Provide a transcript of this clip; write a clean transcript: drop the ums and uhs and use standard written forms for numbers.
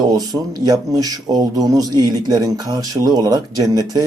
Olsun, yapmış olduğunuz iyiliklerin karşılığı olarak cennete.